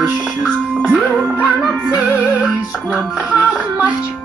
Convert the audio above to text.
You cannot see Scrumptious. How much.